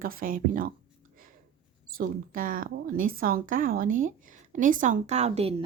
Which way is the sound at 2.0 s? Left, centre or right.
Right.